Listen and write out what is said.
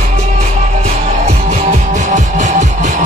(no speech)